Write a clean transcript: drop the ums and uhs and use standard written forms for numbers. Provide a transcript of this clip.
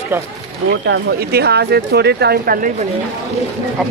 बहुत टाइम हो, इतिहास है, थोड़े टाइम पहले ही बने।